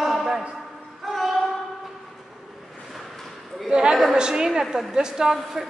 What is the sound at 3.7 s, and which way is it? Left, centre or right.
A woman's voice, centre.